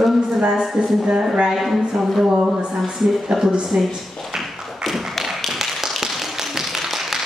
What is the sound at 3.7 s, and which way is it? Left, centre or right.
Speech, centre.